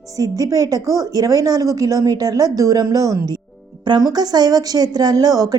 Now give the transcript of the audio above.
సిద్దిపేటకు 24 కిలోమీటర్ల దూరంలో ఉంది. ప్రముఖ శైవ క్షేత్రాల్లో ఒకటి.